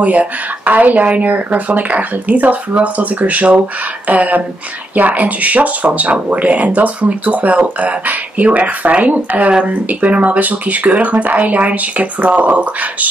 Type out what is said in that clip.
Mooie eyeliner waarvan ik eigenlijk niet had verwacht dat ik er zo enthousiast van zou worden. En dat vond ik toch wel heel erg fijn. Ik ben normaal best wel kieskeurig met eyeliners. Ik heb vooral ook